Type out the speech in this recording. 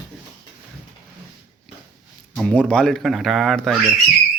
ಆ ಮೂರು ಬಾಲ್ ಇಟ್ಕೊಂಡು ಆಟ ಆಡ್ತಾ ಇದ್ದಾರೆ.